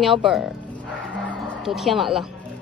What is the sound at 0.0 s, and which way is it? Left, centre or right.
Speech, centre.